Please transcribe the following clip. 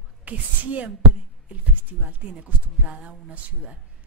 Que siempre el festival tiene acostumbrada a una ciudad.